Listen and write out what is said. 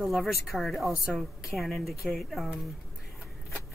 The Lover's card also can indicate